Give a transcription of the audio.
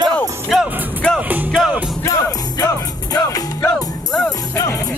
Go, go, go, go, go, go, go, go, go.